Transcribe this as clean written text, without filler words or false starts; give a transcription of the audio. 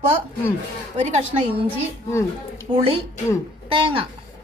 ഉപ്പ്, ഒരു കഷ്ണം ഇഞ്ചി, പുളി, തേങ്ങ.